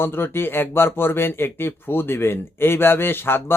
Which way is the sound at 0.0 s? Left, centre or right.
Left.